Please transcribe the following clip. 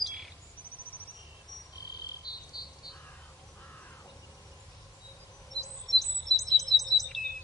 (no speech)